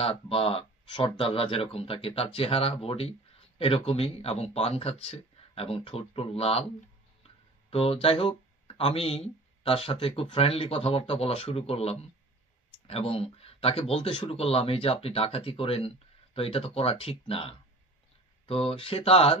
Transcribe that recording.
বা সর্দাররা যেরকম থাকে, তার চেহারা বডি এরকমই, এবং পান খাচ্ছে এবং ঠোঁট টোট লাল। তো যাই হোক, আমি তার সাথে খুব ফ্রেন্ডলি কথাবার্তা বলা শুরু করলাম এবং তাকে বলতে শুরু করলাম, এই যে আপনি ডাকাতি করেন, তো এটা তো করা ঠিক না। তো সে তার